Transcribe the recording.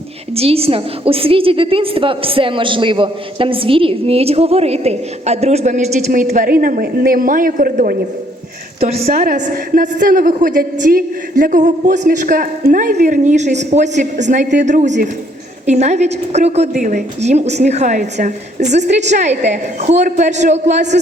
Дійсно, у світі дитинства все можливо. Там звірі вміють говорити, а дружба між дітьми і тваринами не має кордонів. Тож зараз на сцену виходять ті, для кого посмішка найвірніший спосіб знайти друзів. І навіть крокодили їм усміхаються. Зустрічайте хор першого класу.